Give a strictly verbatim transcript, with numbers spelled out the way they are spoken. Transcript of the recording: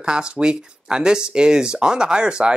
Past week, and this is on the higher side.